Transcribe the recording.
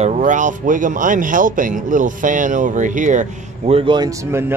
Ralph Wiggum. I'm helping little fan over here. We're going to